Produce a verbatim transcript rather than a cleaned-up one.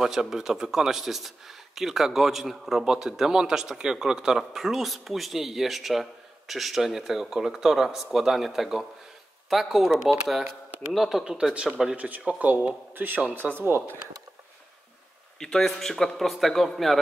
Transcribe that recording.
Aby to wykonać, to jest kilka godzin roboty, demontaż takiego kolektora, plus później jeszcze czyszczenie tego kolektora, składanie tego. Taką robotę, no to tutaj trzeba liczyć około tysiąca złotych. I to jest przykład prostego w miarę.